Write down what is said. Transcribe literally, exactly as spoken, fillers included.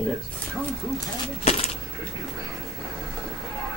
Kung Fu Panda two.